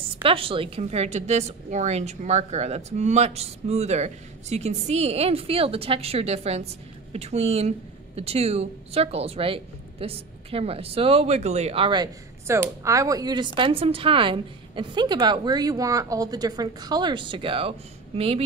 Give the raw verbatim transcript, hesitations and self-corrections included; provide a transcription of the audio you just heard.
Especially compared to this orange marker that's much smoother. So you can see and feel the texture difference between the two circles, right? This camera is so wiggly. All right, so I want you to spend some time and think about where you want all the different colors to go. Maybe